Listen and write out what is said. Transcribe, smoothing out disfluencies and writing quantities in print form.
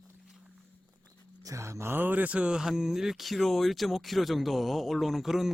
자, 마을에서 한 1km, 1.5km 정도 올라오는 그런